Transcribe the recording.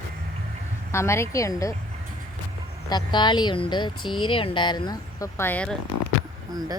അമരയ്ക്കയുണ്ട്, തക്കാളിയുണ്ട്, ചീരയുണ്ടായിരുന്നു, ഇപ്പോൾ പയർ ഉണ്ട്.